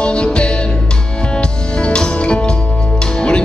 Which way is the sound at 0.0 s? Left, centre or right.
Left.